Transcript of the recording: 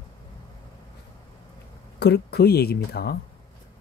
그 얘기입니다.